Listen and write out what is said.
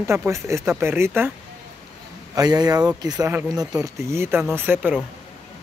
Pues esta perrita haya hallado quizás alguna tortillita, no sé, pero.